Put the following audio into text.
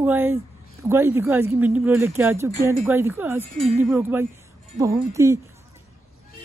Guys देखो आज की मिनी ब्लॉग लेके आ चुके हैं। तो गाइस देखो आज की मिनी ब्लॉग भाई बहुत ही।